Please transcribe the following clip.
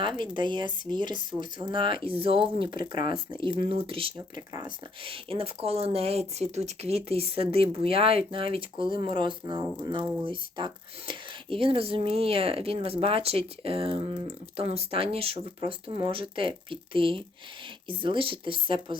Віддає свій ресурс. Вона і зовні прекрасна, і внутрішньо прекрасна. І навколо неї цвітуть квіти, і сади буяють, навіть коли мороз на вулиці. Так? І він розуміє, він вас бачить в тому стані, що ви просто можете піти і залишити все позаду.